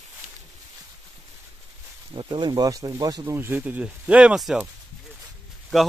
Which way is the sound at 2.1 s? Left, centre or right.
Right.